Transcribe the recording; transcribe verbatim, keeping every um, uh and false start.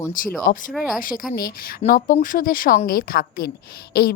ছিল। অপ্সরারা সেখানে নপুংসদের সঙ্গে থাকতেন। এই।